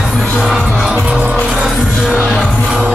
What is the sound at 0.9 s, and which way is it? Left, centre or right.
Music, centre.